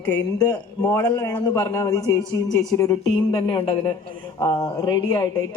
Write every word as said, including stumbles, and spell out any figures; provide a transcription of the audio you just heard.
എന്ത് മോഡൽ വേണമെന്ന് പറഞ്ഞാൽ മതി, ചേച്ചിയും ചേച്ചിയുടെ ഒരു ടീം തന്നെയുണ്ട് അതിന് റെഡി ആയിട്ട്.